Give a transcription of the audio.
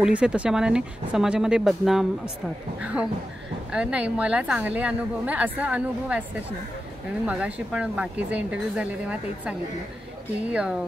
Police हे तशा मानाने समाजामध्ये बदनाम असतात. हो, नाही, मला चांगले अनुभव, म्हणजे असा अनुभव असतच नाही. मी मगाशी पण बाकीचे इंटरव्ह्यू झाले तेव्हा तेच सांगितलं की.